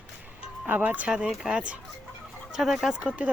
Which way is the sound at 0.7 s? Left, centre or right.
Right.